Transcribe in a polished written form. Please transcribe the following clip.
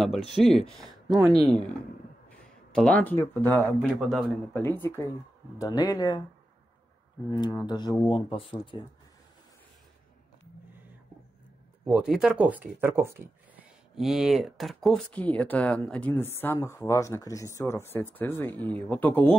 Большие, но они талантливы, были подавлены политикой, Данелия, даже он, по сути. Вот, и Тарковский. И Тарковский — это один из самых важных режиссеров Советского Союза, и вот только он.